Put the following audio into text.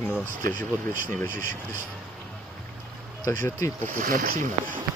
Milosti je život věčný v Ježíši Kristu. Takže ty, pokud nepřijmeš